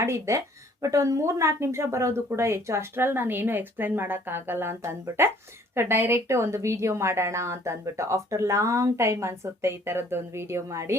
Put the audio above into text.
ಮಾಡಿದ್ದೆ. ಬಟ್ ಒಂದು 3-4 ನಿಮಿಷ ಬರೋದು ಕೂಡ ಹೆಚ್ಚು. ಅಷ್ಟರಲ್ಲಿ ನಾನು ಏನು ಎಕ್ಸ್ಪ್ಲೈನ್ ಮಾಡೋಕ್ಕಾಗಲ್ಲ ಅಂತ ಅಂದ್ಬಿಟ್ಟೆ. ಸೊ ಡೈರೆಕ್ಟ್ ಒಂದು ವಿಡಿಯೋ ಮಾಡೋಣ ಅಂತ ಅಂದ್ಬಿಟ್ಟು, after long time ಅನಿಸುತ್ತೆ ಈ ಥರದ್ದೊಂದು ವಿಡಿಯೋ ಮಾಡಿ.